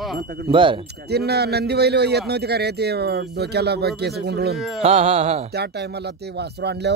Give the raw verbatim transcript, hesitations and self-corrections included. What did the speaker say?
बर. ते न- नंदी बैल येत नव्हती का रे, ते डोक्याला ब- केस गुंडळून? हा हा हा. त्या टायमाला ते वासरू आणल्यावर.